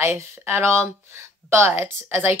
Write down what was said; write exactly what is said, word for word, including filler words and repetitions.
Life at all. But as I